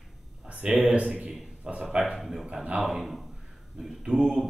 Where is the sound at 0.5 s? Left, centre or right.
Right.